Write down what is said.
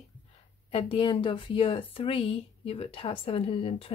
At the end of year 3, you would have 720.